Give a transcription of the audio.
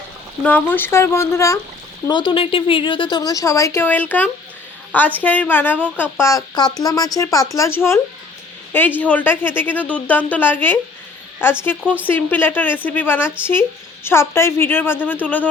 নমস্কার বন্ধুরা, নতুন একটি ভিডিওতে তোমাদের সবাইকে welcome. আজকে আমি বানাবো কাতলা মাছের পাতলা ঝোল। এই ঝোলটা খেতে কিন্তু দুর্দান্ত লাগে। আজকে খুব সিম্পল একটা রেসিপি বানাচ্ছি, সবটাই ভিডিওর মাধ্যমে তুলে।